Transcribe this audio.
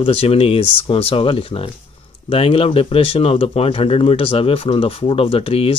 The chimney is कौन सा होगा लिखना है। The angle of depression of the point 100 meters away from the foot of the tree is.